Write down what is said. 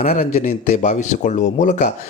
ಮನರಂಜನೆಯಂತೆ ಭಾವಿಸಿಕೊಳ್ಳುವ ಮೂಲಕ.